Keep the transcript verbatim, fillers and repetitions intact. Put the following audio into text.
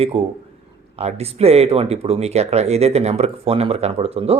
మీకు ఆ డిస్ప్లే అయ్యేటువంటి ఇప్పుడు మీకు ఎక్కడ ఏదైతే number phone number కనపడుతుందో.